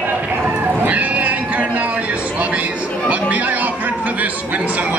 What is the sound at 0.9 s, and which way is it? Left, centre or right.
Cat, right.